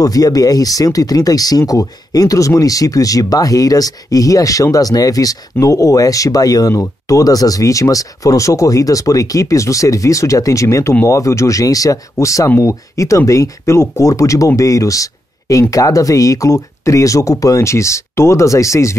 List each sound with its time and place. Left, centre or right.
0.0 s speech: left